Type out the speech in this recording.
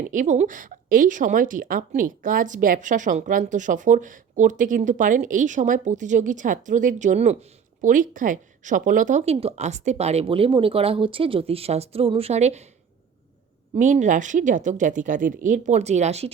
এবং এই সময়টি আপনি কাজ, ব্যবসা সংক্রান্ত সফর করতে কিন্তু পারেন। এই সময় প্রতিযোগী ছাত্রদের জন্য পরীক্ষায় সফলতাও কিন্তু আসতে পারে বলে মনে করা হচ্ছে জ্যোতিষশাস্ত্র অনুসারে মীন রাশির জাতক জাতিকাদের। এরপর যে রাশিটি